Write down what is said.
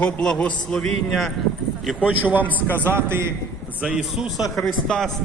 Благословіння. І хочу вам сказати за Ісуса Христа.